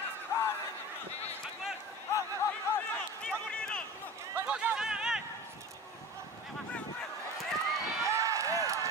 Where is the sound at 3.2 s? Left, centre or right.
Centre.